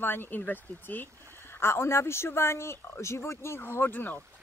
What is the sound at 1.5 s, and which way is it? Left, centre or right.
Speech, left.